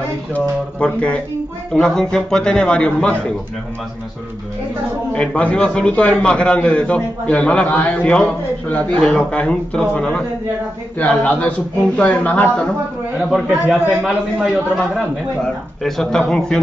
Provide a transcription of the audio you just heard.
Porque una función puede tener varios máximos. No es un máximo absoluto. El máximo absoluto es el más grande de todos. Y además la función en lo que es un trozo nada más. Que al lado de sus puntos es el más alto, ¿no? Bueno, porque si haces más lo mismo hay otro más grande. Claro. Eso esta función.